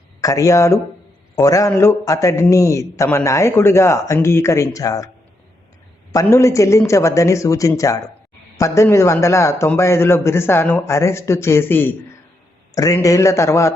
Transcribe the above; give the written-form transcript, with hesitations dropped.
కరియాలు, ఒరాన్లు అతడిని తమ నాయకుడిగా అంగీకరించారు. పన్నులు చెల్లించవద్దని సూచించాడు. 1895లో బిర్సాను అరెస్టు చేసి 2 ఏళ్ల తర్వాత.